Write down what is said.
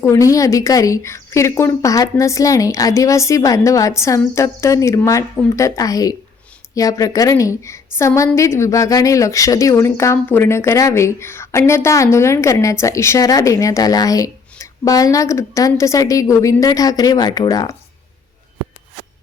कोणीही अधिकारी फिरकून पाहत नसल्याने आदिवासी बांधवात संतप्त निर्माण उमटत आहे. या प्रकरणी संबंधित विभागाने लक्ष देऊन काम पूर्ण करावे, अन्यथा आंदोलन करण्याचा इशारा देण्यात आला आहे. बालनाग वृत्तांतसाठी गोविंद ठाकरे, वाठोडा.